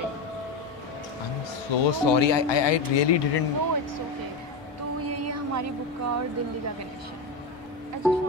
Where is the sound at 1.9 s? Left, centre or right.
Left.